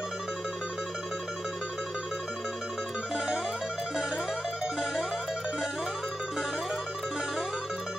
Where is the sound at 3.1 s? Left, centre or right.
Right.